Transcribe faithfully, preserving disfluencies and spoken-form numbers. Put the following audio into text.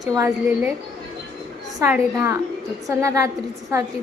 वाजलेले साडे दहा. तर चला, रात्रीसाठी.